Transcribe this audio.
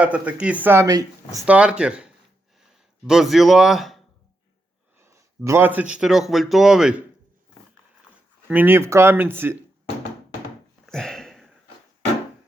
Такий самий стартер до ЗІЛа 24 вольтовий. Мені в Кам'янці.